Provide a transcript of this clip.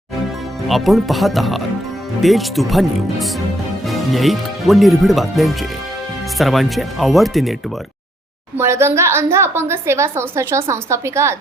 आपण पाहत आहात तेज तुफान न्यूज, न्यायिक व निर्भीड बातम्यांचे सर्वांचे आवडते नेटवर्क. मळगंगा अंध अपंग सेवा संस्थेच्या संस्थापिका.